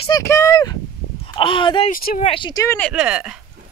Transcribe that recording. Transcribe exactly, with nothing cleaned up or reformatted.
Echo! Oh, those two are actually doing it, look.